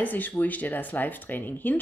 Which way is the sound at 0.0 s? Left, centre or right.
Left.